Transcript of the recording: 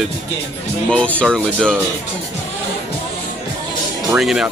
It most certainly does. Bringing out